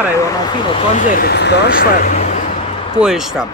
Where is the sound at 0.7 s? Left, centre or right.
Left.